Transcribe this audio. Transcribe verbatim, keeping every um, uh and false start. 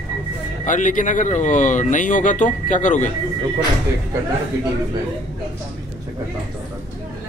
अरे लेकिन अगर नहीं होगा तो क्या करोगे? रुको ना, चेक करता हूँ पीडीबी में चेक करता हूँ।